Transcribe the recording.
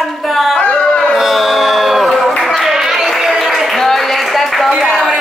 No, ya está toda.